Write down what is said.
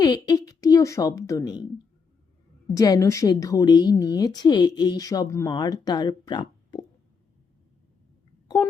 একটিও শব্দ নেই, যেন সে ধরেই নিয়েছে এই সব মার তার প্রাপ্য। কোনো।